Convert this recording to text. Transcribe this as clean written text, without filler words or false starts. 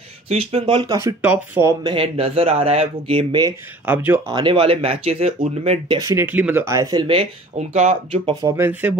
सो east Bengal काफ़ी top form में है, नज़र आ रहा है वो गेम में। अब जो आने वाले मैचेस है उनमें डेफिनेटली मतलब आईएसएल में उनका जो परफॉर्मेंस है।